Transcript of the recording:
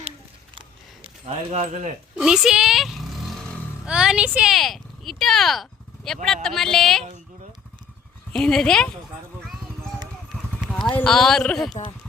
Oil కాదులే. నిషి, ఓ నిషి, ఇటు ఎప్పుడు వస్తా మళ్ళీ? ఏంటది? ఆరు.